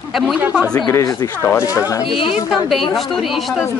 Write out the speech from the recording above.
É muito importante. As igrejas históricas, né? E também os turistas.